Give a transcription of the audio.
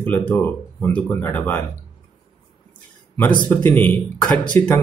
ముందుకు నడవాలి. మనుస్మృతిని ఖచ్చితంగా.